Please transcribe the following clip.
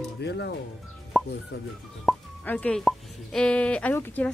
Mariela o puede estar yo aquí también. Ok. Algo que quieras.